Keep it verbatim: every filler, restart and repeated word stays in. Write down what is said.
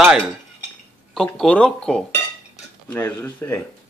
Style. Kokoroko. Ne zna se.